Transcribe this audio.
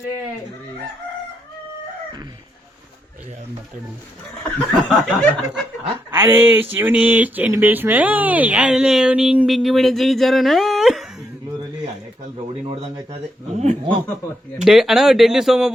ಅರೆ ಶಿವನಿ ಚೆನ್ ಭೀಷ್ಮೆ ಹಿಂಗ್ ಬಿಂಗಿ ಬಿಡಿ ಚರಣ. ಬೆಂಗಳೂರಲ್ಲಿ ಹಳೆ ಕಾಲ ರೌಡಿ ನೋಡ್ದಂಗ ಆಯ್ತದೆ. ಅಣ್ಣ, ಡೆಲ್ಲಿ ಸೋಮ.